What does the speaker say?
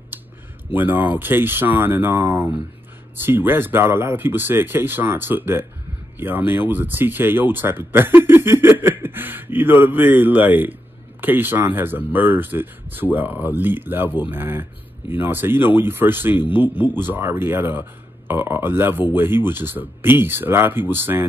When K-Shine and T-Rex battled, a lot of people said K-Shine took that. You know what I mean? It was a TKO type of thing. You know what I mean? Like, K-Shine has emerged it to an elite level, man. You know what I'm saying? You know, when you first seen Mook, Mook was already at a level where he was just a beast. A lot of people saying